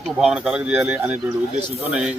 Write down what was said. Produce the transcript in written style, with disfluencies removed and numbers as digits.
భావన కలగజేయాలి అనేటువంటి ఉద్దేశంతోనే.